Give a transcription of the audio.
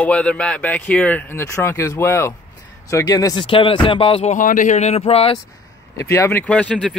Weather mat back here in the trunk as well. So again, this is Kevin at Sam Boswell Honda here in Enterprise. If you have any questions, if